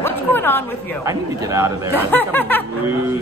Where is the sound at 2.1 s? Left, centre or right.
Centre.